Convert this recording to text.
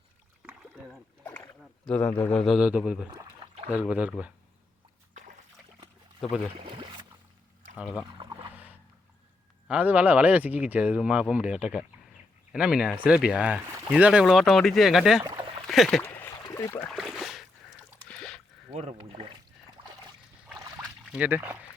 இதோ தான், இதோ இதோ இதோ இதோ இதோ இருக்கு பாரு, இருக்கு பாரு, இருக்கு பாரு, இதோ பாரு. அவ்வளோதான். அது வலையில சிக்கிக்கிச்சு. அது சும்மா போக முடியாது. அட்டக்க என்ன மீன்? சிலேபியா? இதாட இவ்வளோ ஓட்டம் ஓடிச்சு எங்காட்டு. இப்போ ஓடுற போச்சு. இங்கேட்டு.